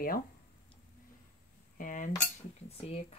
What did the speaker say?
Wheel. And you can see it